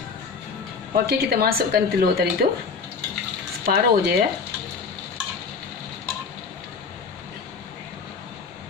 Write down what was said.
Okey, kita masukkan telur tadi tu. Separuh je ya.